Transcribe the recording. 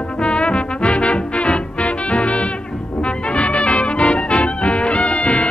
(no speech)